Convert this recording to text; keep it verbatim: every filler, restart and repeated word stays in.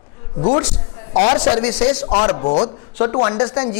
Goods or services or both. So to understand